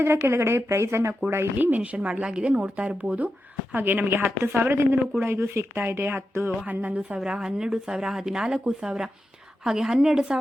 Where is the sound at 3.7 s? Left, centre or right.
Right.